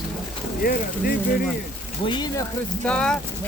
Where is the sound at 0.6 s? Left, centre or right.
Left.